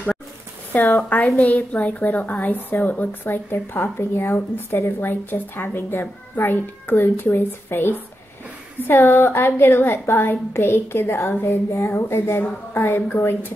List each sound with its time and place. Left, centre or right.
0.7 s a woman's voice: left
1.0 s a woman's voice: left
3.3 s a woman's voice: left